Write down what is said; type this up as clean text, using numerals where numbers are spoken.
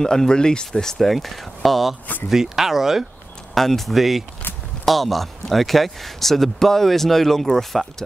And release this thing are the arrow and the armor, okay? So the bow is no longer a factor.